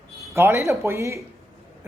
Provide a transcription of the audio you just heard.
காலையில் போய்.